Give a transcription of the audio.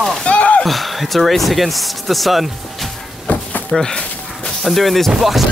It's a race against the sun. I'm doing these box.